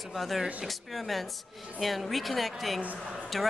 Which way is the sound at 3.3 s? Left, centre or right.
Centre.